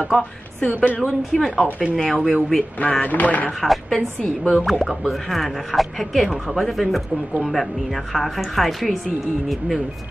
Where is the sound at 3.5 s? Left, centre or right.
Centre.